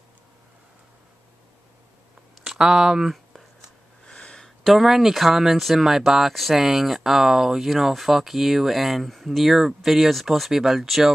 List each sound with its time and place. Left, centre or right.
2.4 s speech: centre
4.0 s a sound: centre
4.6 s speech: centre